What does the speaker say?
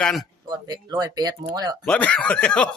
กัน 108 หม้อแล้ว 108 หม้อแล้ว